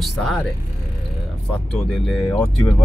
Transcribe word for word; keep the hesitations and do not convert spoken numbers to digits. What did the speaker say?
Stare, eh, ha fatto delle ottime